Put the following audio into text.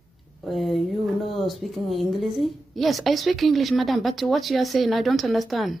You know speaking English? Yes, I speak English, madam, but what you are saying, I don't understand.